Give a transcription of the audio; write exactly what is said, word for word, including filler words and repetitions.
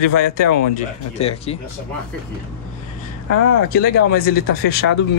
Ele vai até onde? Aqui, até aqui? Nessa marca aqui. Ah, que legal, mas ele tá fechado.